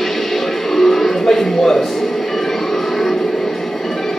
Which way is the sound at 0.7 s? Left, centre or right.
Centre.